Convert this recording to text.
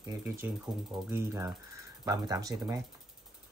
Cái trên khung có ghi là 38 cm.